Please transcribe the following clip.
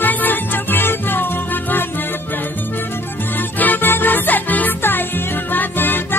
Ese choquito, mamita, que me no se mamita.